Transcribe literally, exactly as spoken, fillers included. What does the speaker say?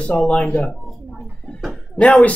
All lined up. Now we